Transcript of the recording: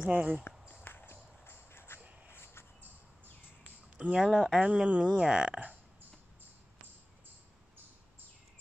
Yellow Anemia.